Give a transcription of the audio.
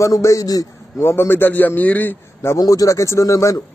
Pvanu Ubeidi, ngwamba medali ya miri, na pvo ngodjo la kentsi ndo mbano.